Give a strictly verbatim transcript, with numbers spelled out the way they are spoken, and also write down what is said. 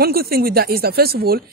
One good thing with that is that, first of all,